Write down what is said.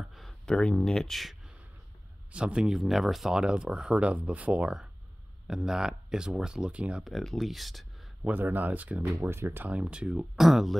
Very niche, something you've never thought of or heard of before. And that is worth looking up at least, whether or not it's going to be worth your time to live.